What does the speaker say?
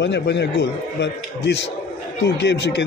Banyak-banyak gol. But these two games you can